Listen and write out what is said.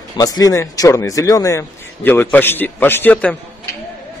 Маслины, черные, зеленые, делают паштеты.